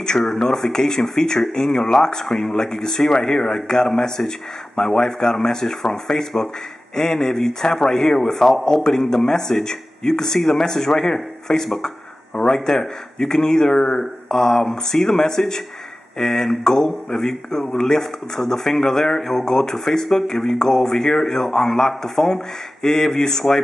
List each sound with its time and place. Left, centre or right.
0.0 s speech: centre